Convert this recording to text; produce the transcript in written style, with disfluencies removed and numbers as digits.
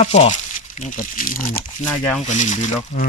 ป่อ มันก็หน้ายางมันก็นิ่มดีแล้ว